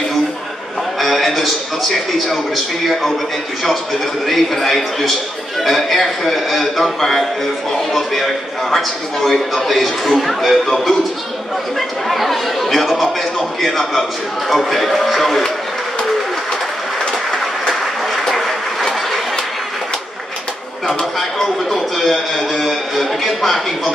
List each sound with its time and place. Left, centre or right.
0.9 s a man's voice: centre
4.3 s a man's voice: centre
12.1 s a man's voice: centre
17.1 s train: centre
21.2 s a man's voice: centre